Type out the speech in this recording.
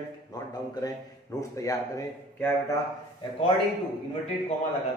Note down करें, notes तैयार करें। क्या है बेटा? According to inverted comma लगा।